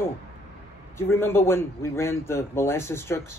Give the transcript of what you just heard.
Do you remember when we ran the molasses trucks?